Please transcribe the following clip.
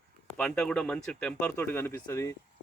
పంట కూడా మంచి టెంపర్ తోటి కనిపిస్తుంది.